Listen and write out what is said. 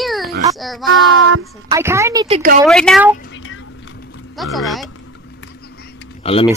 Ears or my eyes. I kind of need to go right now. That's alright. Let me.